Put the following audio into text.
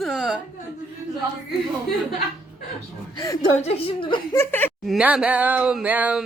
Rahatsız oldu. Dövecek şimdi beni. Meow meow meow.